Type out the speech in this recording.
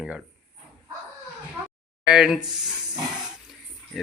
గాడు. ఫ్రెండ్స్.